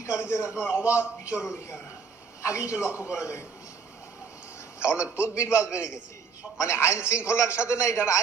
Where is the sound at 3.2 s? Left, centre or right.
Left.